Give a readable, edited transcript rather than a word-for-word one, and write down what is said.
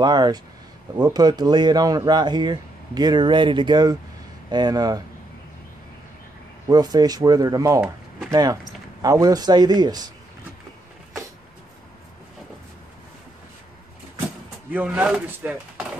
Hours. But we'll put the lid on it right here, get her ready to go, and we'll fish with her tomorrow. Now, I will say this. You'll notice that